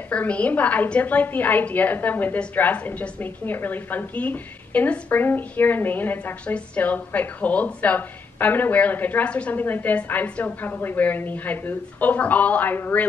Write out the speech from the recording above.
For me, but I did like the idea of them with this dress and just making it really funky. In the spring here in Maine, it's actually still quite cold, so if I'm gonna wear like a dress or something like this, I'm still probably wearing knee-high boots. Overall, I really